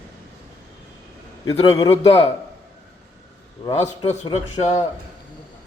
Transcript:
ಇದರ ವಿರುದ್ಧ ರಾಷ್ಟ್ರ ಸುರಕ್ಷಾ.